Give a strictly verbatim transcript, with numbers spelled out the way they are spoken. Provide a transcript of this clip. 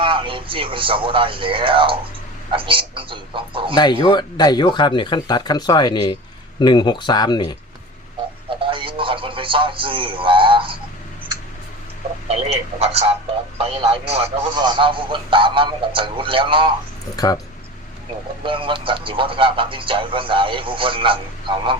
เอฟซีเพิ่นก็บ่ได้แล้ว อันนี้มันถือตรงๆ ได้อยู่ได้อยู่ครับนี่ขั้นตัดขั้นซ้อยนี่หนึ่งหกสามนี่ ได้อยู่คันเพิ่นไปซอยซื้อหวะ ไปเลขผัดขาดตอนไปหลายงวดแล้วคุณว่าเนาะผู้คนตามมามันก็สรุปแล้วเนาะ ครับ เพิ่นเบิ่งมันก็สิบ่กล้าตัดสินใจเพิ่นใดผู้คนนั่นเอามา